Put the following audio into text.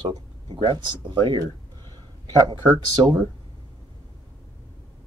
So congrats there. Captain Kirk Silver.